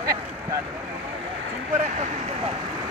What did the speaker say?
চুল করে একটা চুল করবা।